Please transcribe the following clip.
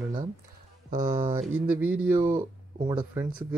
இந்த வீடியோ உங்களோட ஃப்ரெண்ட்ஸுக்கு.